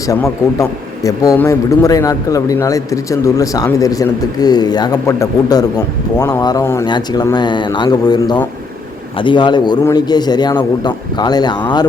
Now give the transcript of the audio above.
செம்ம கூட்டம். எப்போவுமே விடுமுறை நாட்கள் அப்படின்னாலே திருச்செந்தூரில் சாமி தரிசனத்துக்கு ஏகப்பட்ட கூட்டம் இருக்கும். போன வாரம் ஞாயிற்றுக்கிழமை நாங்கள் போயிருந்தோம். அதிகாலை 1 மணிக்கே சரியான கூட்டம். காலையில் 6.